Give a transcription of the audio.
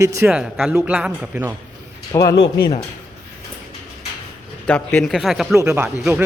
ติดเชื้อการลุกลามครับพี่น้อง เพราะว่าโรคนี้น่ะ จะเป็นคล้ายๆกับโรคระบาดอีกโรคนึง